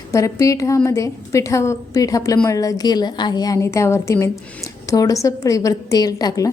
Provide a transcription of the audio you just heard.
बरं, पीठामध्ये पीठ आपलं मळलं गेलं आहे आणि त्यावरती मी थोडंसं पळीभर तेल टाकलं.